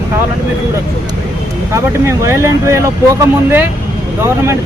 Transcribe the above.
కావాలంటే మీరు చూడొచ్చు. కాబట్టి మేము వైలెంట్ వేలో పోకముందే గవర్నమెంట్.